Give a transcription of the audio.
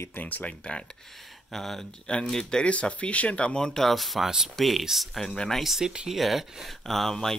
Things like that. And there is sufficient amount of space, and when I sit here, my